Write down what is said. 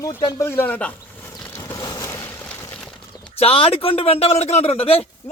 150 kilo ആണ് കേട്ടാ. ചാടിക്കൊണ്ട് വെണ്ട വിളെടുക്കണുണ്ട്. അതെ.